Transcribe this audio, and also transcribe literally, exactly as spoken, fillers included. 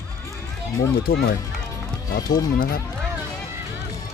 มุมหรือทุ่มเลย อ๋อทุ่มนะครับ